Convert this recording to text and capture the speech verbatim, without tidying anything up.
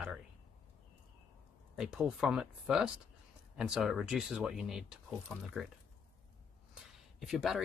Battery. They pull from it first, and so it reduces what you need to pull from the grid. If your battery